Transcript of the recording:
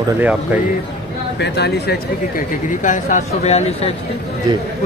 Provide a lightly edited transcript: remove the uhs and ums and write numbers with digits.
Model है आपका ये? 45 HP की कैटेगरी का है, 742 HP। जी।